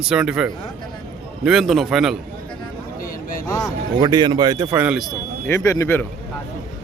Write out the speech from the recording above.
75. నువ్వెంతున్నావు final? 1.80 అయితే final ఇస్తావు. ఏం పేరు నీ పేరు?